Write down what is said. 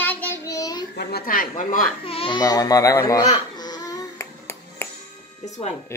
One more time, one more. One more, one more, đấy, one more. This one.